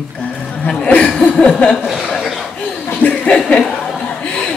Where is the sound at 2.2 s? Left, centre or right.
Centre.